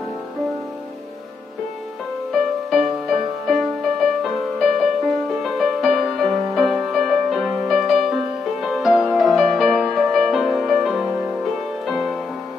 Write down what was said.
(no speech)